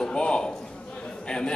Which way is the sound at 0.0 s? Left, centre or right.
Centre.